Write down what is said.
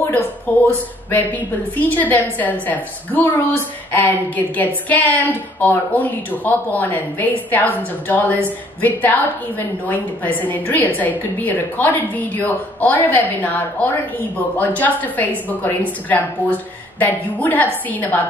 Of posts where people feature themselves as gurus and get scammed, or only to hop on and waste thousands of dollars without even knowing the person in real. So it could be a recorded video or a webinar or an ebook or just a Facebook or Instagram post that you would have seen about.